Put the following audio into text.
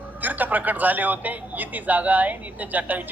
तीर्थ प्रकट झाले होते. ही ती जागा आहे आणि इथे जटायूची.